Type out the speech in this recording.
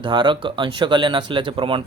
धारक अंशकालीन असल्याचे प्रमाण.